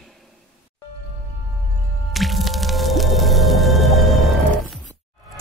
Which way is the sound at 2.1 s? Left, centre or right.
Centre.